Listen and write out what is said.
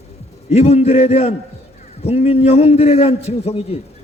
이분들에 대한 국민 영웅들에 대한 칭송이지.